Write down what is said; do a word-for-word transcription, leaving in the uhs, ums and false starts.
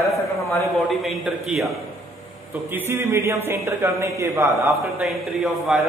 अगर हमारे बॉडी में इंटर किया तो किसी भी मीडियम से इंटर करने के बाद, after the entry of virus.